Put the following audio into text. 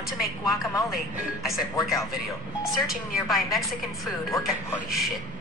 To make guacamole. I said workout video. Searching nearby Mexican food. Workout party shit.